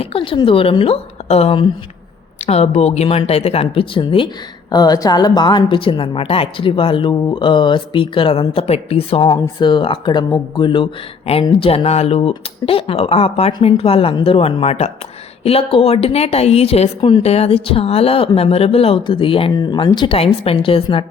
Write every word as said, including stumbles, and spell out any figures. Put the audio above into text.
కొంచెం దూరంలో ఆమ్, ఆ, భోగి మంట అయితే కనిపించింది. ఆ, చాలా బాగా అనిపించింది అనమాట. యాక్చువల్లీ వాళ్ళు స్పీకర్ అదంతా పెట్టి సాంగ్స్, అక్కడ ముగ్గులు అండ్ జనాలు, అంటే ఆ అపార్ట్మెంట్ వాళ్ళందరూ అనమాట. ఇలా కోఆర్డినేట్ అయ్యి చేసుకుంటే అది చాలా మెమరబుల్ అవుతుంది అండ్ మంచి టైం స్పెండ్ చేసినట్టు.